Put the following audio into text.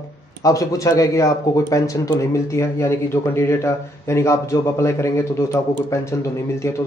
आपसे पूछा गया कि आपको कोई पेंशन तो नहीं मिलती है, यानी कि जो कैंडिडेट है, यानी कि आप जॉब अप्लाई करेंगे तो दोस्तों आपको कोई पेंशन तो नहीं मिलती है। तो।